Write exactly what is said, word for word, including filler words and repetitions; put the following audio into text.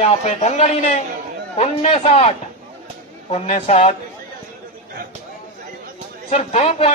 यहाँ पे धनगढ़ी ने उन्नीस आठ, उन्नीस आठ, सिर्फ दो पॉइंट।